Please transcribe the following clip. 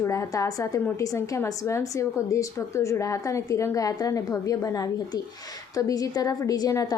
જોડાયા હતા. આ સાથે મોટી સંખ્યામાં સ્વયંસેવકો, દેશભક્તો જોડાયા હતા અને તિરંગા યાત્રાને ભવ્ય બનાવી હતી. તો બીજી તરફ ડીજેના